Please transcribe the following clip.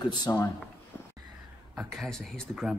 Good sign. Okay, so here's the Grand.